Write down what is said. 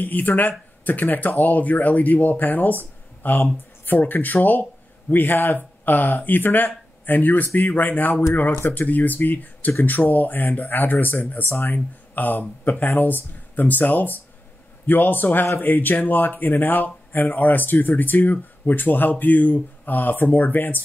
Ethernet to connect to all of your LED wall panels. For control, we have Ethernet and USB. Right now, we are hooked up to the USB to control and address and assign the panels themselves. You also have a Genlock in and out and an RS-232, which will help you for more advanced